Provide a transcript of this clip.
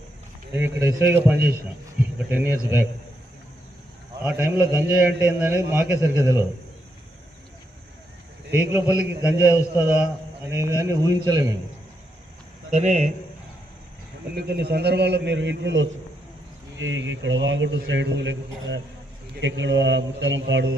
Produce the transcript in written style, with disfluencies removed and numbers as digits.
నేను ఇక్కడ ఎస్ఐగా పనిచేసిన ఒక 10 years back. ఆ టైంలో గంజాయి అంటే ఏందనేది మాకే సరిగ్గా తెలియదు. టేకులపల్లికి గంజాయి వస్తుందా అనేది కానీ ఊహించలేము మేము. కానీ కొన్ని కొన్ని సందర్భాల్లో మీరు వింటుండవచ్చు, ఇక్కడ వాగొడ్డు సైడు లేకపోతే ఇంకెక్కడ ముత్యాలంపాడు.